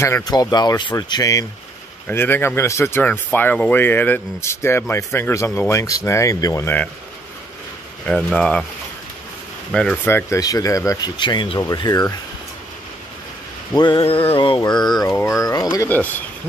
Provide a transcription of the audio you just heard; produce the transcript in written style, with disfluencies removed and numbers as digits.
$10 or $12 for a chain. And you think I'm going to sit there and file away at it and stab my fingers on the links? Nah, I ain't doing that. And matter of fact, I should have extra chains over here. Where, oh, where, oh, where? Oh, look at this.